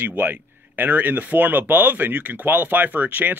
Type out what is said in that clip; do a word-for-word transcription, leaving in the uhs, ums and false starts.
White. Enter in the form above and you can qualify for a chance.